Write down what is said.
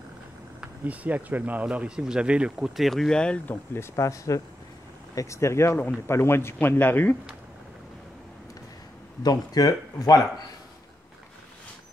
Ici actuellement. Alors ici, vous avez le côté ruelle, donc l'espace extérieur. Là, on n'est pas loin du coin de la rue. Donc voilà.